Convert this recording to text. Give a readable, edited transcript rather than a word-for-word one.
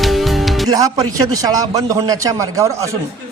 जिल्हा परिषद शाळा बंद होण्याच्या मार्गावर असून.